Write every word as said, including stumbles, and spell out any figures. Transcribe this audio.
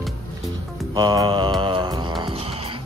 아.